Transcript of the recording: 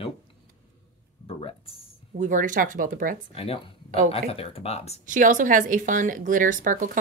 Nope. Barrettes. We've already talked about the barrettes. I know. But I thought they were kebabs. She also has a fun glitter sparkle cone.